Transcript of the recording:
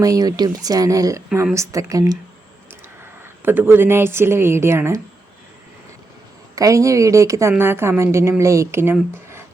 My YouTube channel മാമുസ്തക്കൻ. അപ്പോൾ ഇത് ബുധനാഴ്ചയിലെ video ആണ്. കഴിഞ്ഞ വീഡിയോയ്ക്ക് തന്ന കമൻറ്റിനും ലൈക്കിനും.